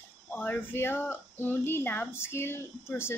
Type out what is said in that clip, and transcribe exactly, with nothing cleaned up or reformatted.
or where only lab scale process.